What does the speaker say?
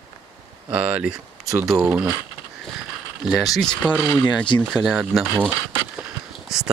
Алі, цудоўна. Ляжыць паруня адзін каля аднаго.